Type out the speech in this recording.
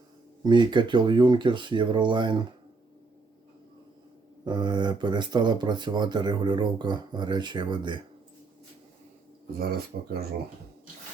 Мій котел Юнкерс Євролайн. Перестала працювати регулювання гарячої води. Зараз покажу.